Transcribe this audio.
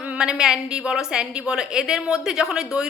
মানে ম্যান্ডি বলো, স্যান্ডি বলো, এদের মধ্যে যখন ওই